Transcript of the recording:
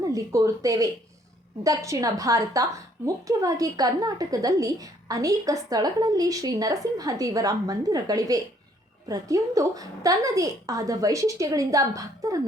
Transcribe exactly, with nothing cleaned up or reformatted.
ನಲ್ಲಿ ಕೋರುತ್ತೇವೆ. ದಕ್ಷಿಣ ಭಾರತ, ಮುಖ್ಯವಾಗಿ ಕರ್ನಾಟಕದಲ್ಲಿ ಅನೇಕ ಸ್ಥಳಗಳಲ್ಲಿ ಶ್ರೀ ನರಸಿಂಹದೇವರ ಮಂದಿರಗಳಿವೆ. ಪ್ರತಿಯೊಂದು ತನ್ನದೇ ಆದ ವೈಶಿಷ್ಟ್ಯಗಳಿಂದ ಭಕ್ತರನ್ನು.